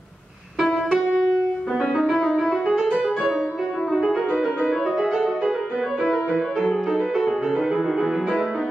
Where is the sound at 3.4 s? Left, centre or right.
Centre.